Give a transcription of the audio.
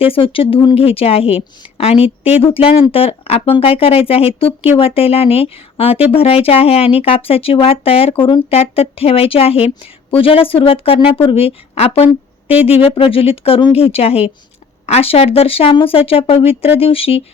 ते स्वच्छ धुवून घ्यायचे आहे आणि ते धुतल्यानंतर आपण काय करायचं आहे, तूप किंवा तेलाने ते भरायचे आहे आणि कापसाची वात तयार करून त्यात ठेवायचे आहे. पूजेला सुरुवात करण्यापूर्वी आपण ते दिवे प्रज्वलित करून घ्यायचे आहे. आषाढ दर्शामासाच्या पवित्र दिवशी.